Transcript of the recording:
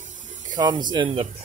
Comes in the